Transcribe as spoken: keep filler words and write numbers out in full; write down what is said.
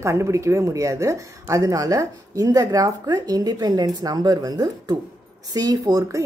கண்டுபிடிக்கவே முடியாது. அதனால இந்த கிராஃப்க்கு இண்டிபெண்டன்ஸ் நம்பர் வந்து டூ, சி ஃபோருக்கு.